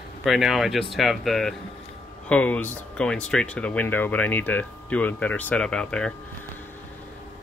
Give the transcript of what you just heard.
Right now I just have the hose going straight to the window, but I need to do a better setup out there.